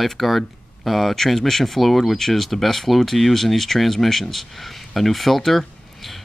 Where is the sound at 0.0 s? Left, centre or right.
Centre.